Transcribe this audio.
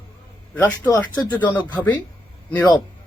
রাষ্ট্র আশ্চর্যজনকভাবেই নীরব।